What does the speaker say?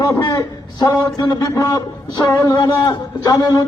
Rafi, Salauddin Biplab, Sohel Rana, Jamil.